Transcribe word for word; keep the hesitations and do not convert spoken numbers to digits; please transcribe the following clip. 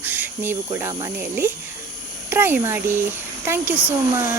ನೀವು ಕೂಡ ಮನೆಯಲ್ಲಿ ಟ್ರೈ ಮಾಡಿ. Thank you so much.